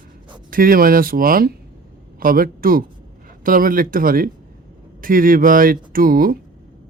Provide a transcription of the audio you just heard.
3 minus 1 হবে 2। তাহলে আমরা লিখতে পারি 3 বাই 2।